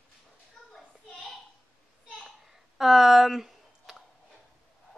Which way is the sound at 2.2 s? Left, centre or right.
Centre.